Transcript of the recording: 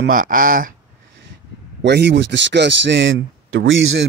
My eye, where he was discussing the reasons.